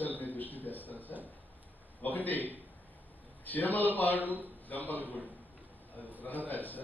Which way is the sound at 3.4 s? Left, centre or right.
Left.